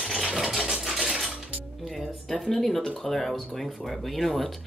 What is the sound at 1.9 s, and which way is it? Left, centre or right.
Speech, centre.